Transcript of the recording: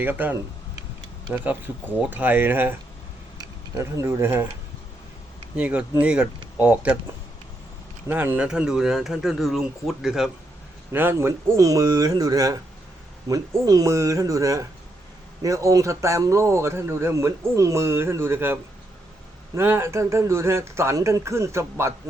ครับท่าน นะครับ สุโขทัยนะฮะ แล้วท่านดูนะฮะ นี่ก็ออกจาก นั่นนะท่านดูนะท่านดูลุงคุดนะครับ นะเหมือนอุ้งมือท่านดูนะฮะ เหมือนอุ้งมือท่านดูนะฮะ เนี่ยองค์สแตมโลกอะท่านดูนะเหมือนอุ้งมือท่านดูนะครับ นะท่านดูนะฮะสันท่านขึ้นสะบัด